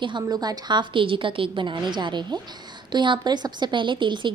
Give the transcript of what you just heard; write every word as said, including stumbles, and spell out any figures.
कि हम लोग आज हाफ के जी का केक बनाने जा रहे हैं। तो यहाँ पर सबसे पहले तेल से।